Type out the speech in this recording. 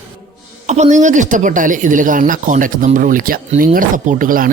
അപ്പോൾ നിങ്ങൾക്ക് ഇഷ്ടപ്പെട്ടാൽ ഇതിൽ കാണുന്ന കോൺടാക്ട് നമ്പർ വിളിക്കുക. നിങ്ങളുടെ സപ്പോർട്ടുകളാണ്.